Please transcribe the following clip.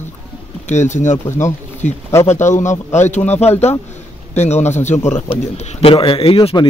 Que el señor, pues no, si ha hecho una falta, tenga una sanción correspondiente. Pero ellos